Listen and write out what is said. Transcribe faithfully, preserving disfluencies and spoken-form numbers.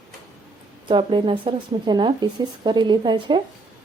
તો આપણે એના સરસ મજાના પીસીસ કરી લીધા છે.